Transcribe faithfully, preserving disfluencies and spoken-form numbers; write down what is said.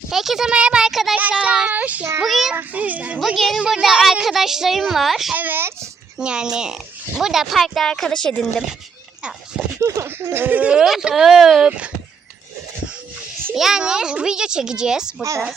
Herkese merhaba arkadaşlar. Bugün bugün burada arkadaşlarım var. Evet. Yani burada parkta arkadaş edindim. Hop, hop. Yani video çekeceğiz burada. Evet.